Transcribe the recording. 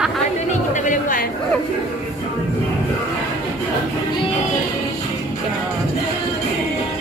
Lepas tu ni kita boleh buat.